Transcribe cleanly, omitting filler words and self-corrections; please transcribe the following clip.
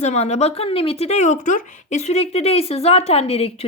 Zamanda bakın limiti de yoktur. Sürekli değilse zaten direkt.